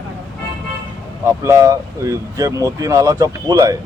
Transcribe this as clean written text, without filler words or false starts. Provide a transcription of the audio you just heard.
आपला जे मोती नालाचा पूल आहे.